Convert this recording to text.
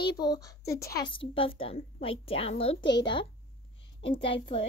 Label the text above them, like download data and divert.